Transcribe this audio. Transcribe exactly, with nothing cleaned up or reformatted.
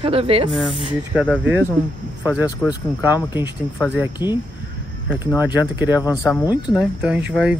Cada vez. Né? Um dia de cada vez, vamos fazer as coisas com calma que a gente tem que fazer aqui. É que não adianta querer avançar muito, né? Então a gente vai.